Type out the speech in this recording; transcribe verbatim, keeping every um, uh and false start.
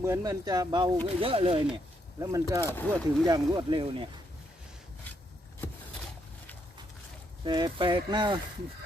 เหมือนมันจะเบาเยอะเลยเนี่ย แล้วมันก็ทั่วถึงอย่างรวดเร็วเนี่ย แต่แปลกนะ